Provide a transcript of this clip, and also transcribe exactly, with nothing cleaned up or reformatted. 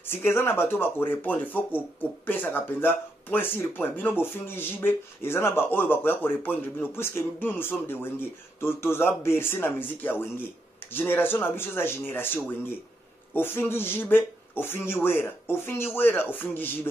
Sika eza na bato bakorépondre, faut kopesaka mpenza point sur point. Bino bofingi J B, eza na baoyo bakoya korépondre bino, puisque nous, nous sommes de Wenge. Toza bercé na musique ya Wenge. Génération na biso eza génération Wenge. Ofingi J B, ofingi Wera, ofingi Wera, ofingi J B.